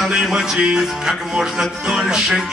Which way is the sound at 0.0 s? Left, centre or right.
Centre.